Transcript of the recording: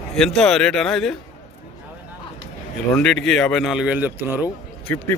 ఎంత రేట్ అనా ఇది? రెండింటికి 54,000 చెప్తున్నారు. 50.